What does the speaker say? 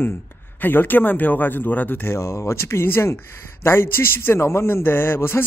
한 10개만 배워가지고 놀아도 돼요. 어차피 인생 나이 70세 넘었는데 뭐.